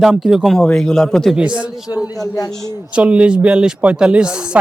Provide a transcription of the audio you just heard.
দাম কিরকম হবে এগুলার প্রতি পিস? 40, 42, 45।